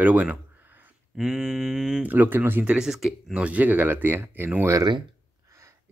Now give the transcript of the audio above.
Pero bueno, lo que nos interesa es que nos llega Galatea en UR.